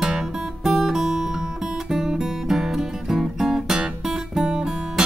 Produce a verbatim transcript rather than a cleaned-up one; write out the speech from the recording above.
(no speech)